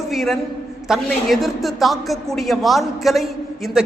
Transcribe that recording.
வீரன் தன்னை எதிர்த்து தாக்கக்கூடிய வாள்களை இந்த